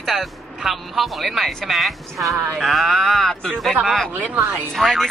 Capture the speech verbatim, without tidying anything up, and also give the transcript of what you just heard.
จะทำห้องของเล่นใหม่ใช่ไหม ใช่ อ่าตื่น ซื้อไป เต้นมาก ทำของเล่นใหม่ ใช่นี่